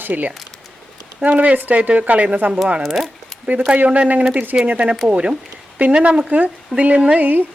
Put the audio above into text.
ആവശ്യമില്ല, നമ്മൾ വേസ്റ്റായിട്ട് കളയുന്ന സംഭവമാണത്. അപ്പോൾ ഇത് കൈ കൊണ്ട് തന്നെ ഇങ്ങനെ തിരിച്ചു കഴിഞ്ഞാൽ തന്നെ പോരും. പിന്നെ നമുക്ക് ഇതിൽ നിന്ന് ഈ